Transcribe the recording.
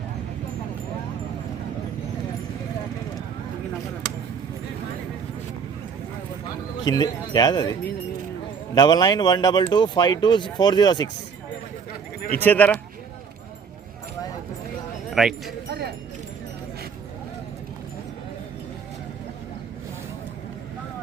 కింది యాదది 9912252406. ఇచ్చేదారా? రైట్.